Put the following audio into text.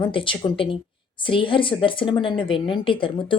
తెచ్చుకుంటుని. శ్రీహరి సుదర్శనము నన్ను వెన్నంటి తరుముతూ.